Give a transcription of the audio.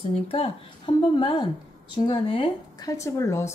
으니까 한 번만 중간에 칼집을 넣어서.